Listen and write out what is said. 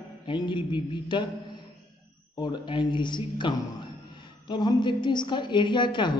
Angle B beta और angle C gamma है। तो अब हम देखते हैं इसका एरिया क्या।